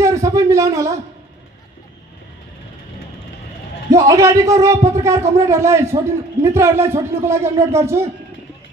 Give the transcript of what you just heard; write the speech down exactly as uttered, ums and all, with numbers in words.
सबै मिलाउनु होला। यो अगाडिको रो पत्रकार कमरेडहरूलाई छोडिनु, मित्रहरूलाई छोडिनुको लागि अनुरोध गर्छु।